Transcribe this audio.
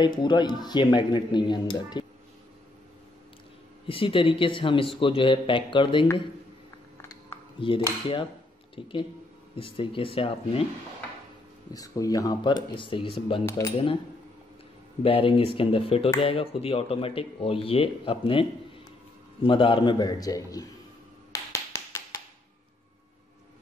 पूरा, ये मैग्नेट नहीं है अंदर, ठीक। इसी तरीके से हम इसको जो है पैक कर देंगे। ये देखिए आप, ठीक है, इस तरीके से आपने इसको यहाँ पर इस तरीके से बंद कर देना है। बैरिंग इसके अंदर फिट हो जाएगा खुद ही ऑटोमेटिक, और ये अपने मदार में बैठ जाएगी।